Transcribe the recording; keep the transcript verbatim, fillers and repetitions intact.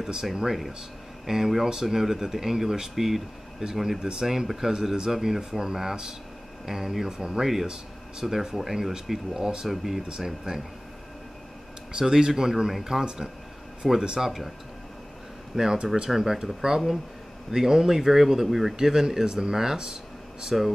The same radius. And we also noted that the angular speed is going to be the same because it is of uniform mass and uniform radius, so therefore angular speed will also be the same thing. So these are going to remain constant for this object. Now to return back to the problem, the only variable that we were given is the mass, so